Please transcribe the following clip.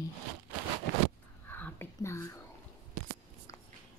Hapit na.